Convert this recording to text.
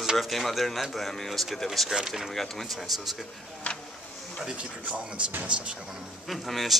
Was a rough game out there tonight, but I mean, it was good that we scrapped it and we got the win tonight, so it was good. How do you keep your calm when some of that stuff's going on? I mean, it's